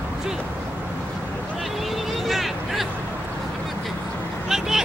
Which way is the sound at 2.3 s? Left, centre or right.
Centre.